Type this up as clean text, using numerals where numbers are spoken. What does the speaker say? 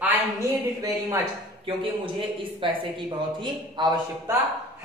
I need it very much, क्योंकि मुझे इस पैसे की बहुत ही आवश्यकता।